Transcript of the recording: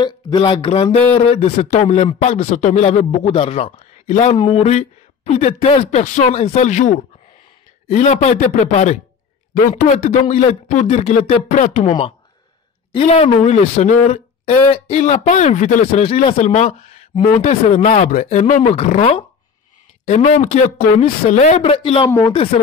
de la grandeur de cet homme, l'impact de cet homme. Il avait beaucoup d'argent. Il a nourri plus de 13 personnes un seul jour. Il n'a pas été préparé. Donc, tout était, donc, il est pour dire qu'il était prêt à tout moment. Il a nourri le Seigneur et il n'a pas invité le Seigneur. Il a seulement monté sur un arbre. Un homme grand, un homme qui est connu, célèbre, il a monté sur